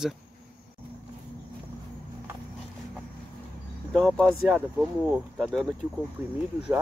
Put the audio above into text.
Então, rapaziada, vamos tá dando aqui o comprimido já.